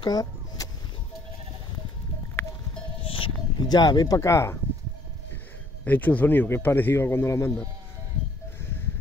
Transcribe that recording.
Acá. Y ya, ven para acá. He hecho un sonido que es parecido a cuando la manda.